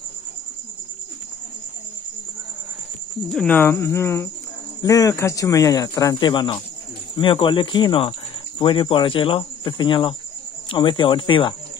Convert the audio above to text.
နော်လေခချမရရတရန်တေဘာနော်မြေကိုလက်ခီနော်ပွဲဒီပေါ်လာချေလောတစညာလောအဝဲတေအော်သေးပါ။